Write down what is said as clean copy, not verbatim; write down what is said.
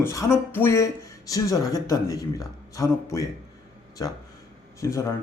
산업부에 신설하겠다는 얘기입니다. 산업부에. 자, 신설할.